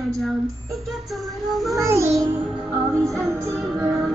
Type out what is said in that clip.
It gets a little lonely, all these empty rooms.